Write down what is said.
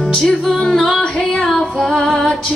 自分の部屋は。